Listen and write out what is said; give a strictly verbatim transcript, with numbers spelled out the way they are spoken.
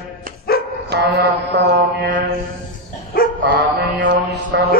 A ja w Tobie, a my i oni staną.